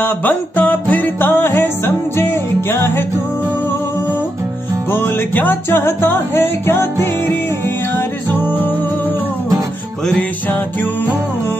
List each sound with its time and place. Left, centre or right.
0.0 s music: left
2.7 s music: left
4.9 s music: left